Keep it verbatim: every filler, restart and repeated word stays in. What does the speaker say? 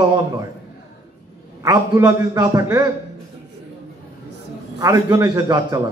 হওয়ার নয়। আব্দুল আজিজ না থাকলে আরেকজন এসে জাহাজ চালাবে।